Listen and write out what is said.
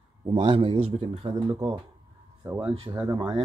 ومعاه ما يثبت ان خد اللقاح، سواء شهادة معاه.